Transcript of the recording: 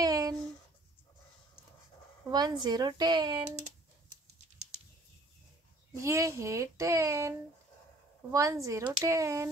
10, 1 0 10। ये है 10, 1 0 10।